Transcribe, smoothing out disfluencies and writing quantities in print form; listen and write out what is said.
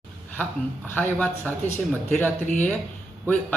હા, એ વાત સાચી છે. મધ્યરાત્રિએ કોઈ.